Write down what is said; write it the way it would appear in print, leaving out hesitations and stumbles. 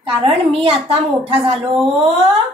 कारण मी आता मोठा झालो.